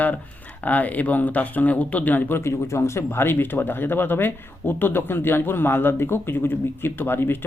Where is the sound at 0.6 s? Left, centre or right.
Left.